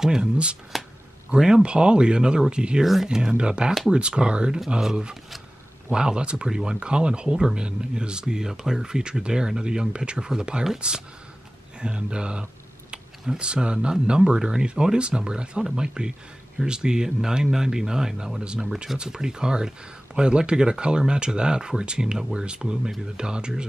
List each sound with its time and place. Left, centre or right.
0.0 s speech: right
2.8 s speech: centre
3.2 s speech: right